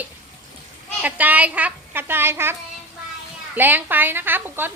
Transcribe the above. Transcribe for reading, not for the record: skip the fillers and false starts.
กระจายครับ กระจายครับ แรงไปนะคะปุกก๊อต